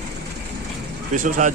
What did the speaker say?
Besok saja.